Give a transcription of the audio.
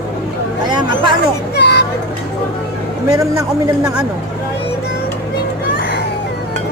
Kaya nga, paano? Uminom ng ano?